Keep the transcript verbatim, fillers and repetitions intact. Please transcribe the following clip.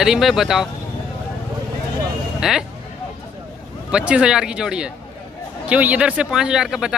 नदीम भाई बताओ, हैं पच्चीस हजार की जोड़ी है। क्यों इधर से पाँच हजार का बता।